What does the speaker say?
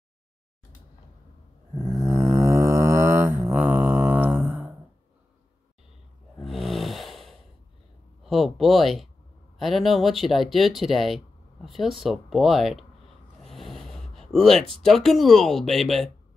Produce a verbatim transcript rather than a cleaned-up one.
Oh boy, I don't know what should I do today. I feel so bored. Let's duck and roll, baby.